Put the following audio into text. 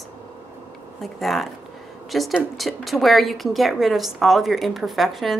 Like that. Just to where you can get rid of all of your imperfections.